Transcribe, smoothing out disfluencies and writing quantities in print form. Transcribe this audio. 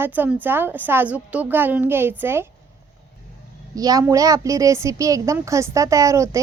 चमचा साजूक तूप घालून घ्यायचं आहे. यामुळे आपली रेसिपी एकदम खस्ता तयार होते.